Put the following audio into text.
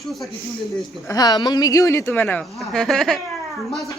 शोसाठी ठेवलेले असते. हा, मग मी घेऊन येतो म्हणावं. मग माझं.